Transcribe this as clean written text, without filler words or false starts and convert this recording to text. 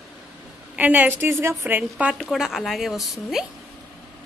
And as front part కూడా అలాగే వస్తుంది.